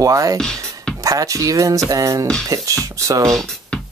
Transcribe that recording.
Y, patch evens, and pitch. So.